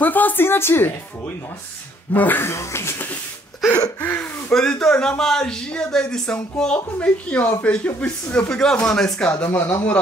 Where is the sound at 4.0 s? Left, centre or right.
Left.